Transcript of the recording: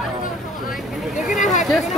They're gonna have Just